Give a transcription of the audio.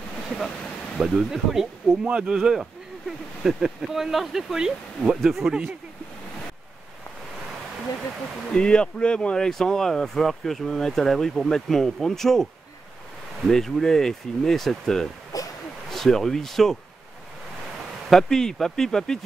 Je sais pas. Bah, De folie. Au moins 2 heures. Pour une marche de folie. Ouais, de folie. Il pleut, mon Alexandra, il va falloir que je me mette à l'abri pour mettre mon poncho. Mais je voulais filmer ce ruisseau. Papy, papy, papy, tu